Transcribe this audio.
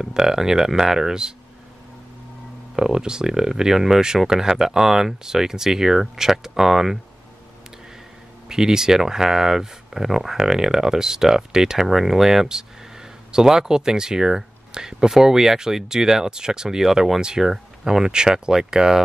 That any of that matters, but we'll just leave it. Video in motion, we're going to have that on, so you can see here, checked on. PDC, I don't have any of that other stuff. Daytime running lamps. So a lot of cool things here. Before we actually do that, let's check some of the other ones here. I want to check like